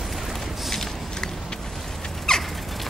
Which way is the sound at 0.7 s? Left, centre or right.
Centre.